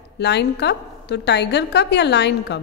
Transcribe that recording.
Lion कब, तो tiger कब या लायन कब?